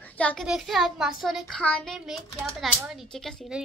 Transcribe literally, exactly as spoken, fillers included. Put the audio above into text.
जाके देखते हैं आज मासो ने खाने में क्या बनाया और नीचे क्या सीन है।